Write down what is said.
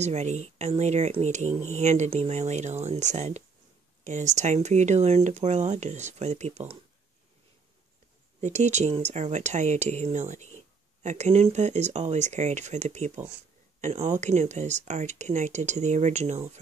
Ready, and later at meeting he handed me my ladle and said, "It is time for you to learn to pour lodges for the people." The teachings are what tie you to humility. A Kanunpa is always created for the people, and all Kanunpas are connected to the original.